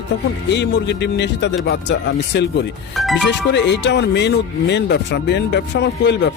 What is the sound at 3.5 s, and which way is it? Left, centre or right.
Speech, left.